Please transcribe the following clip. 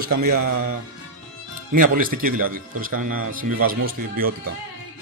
Καμία απολυστική δηλαδή, χωρίς κανένα συμβιβασμό στην ποιότητα.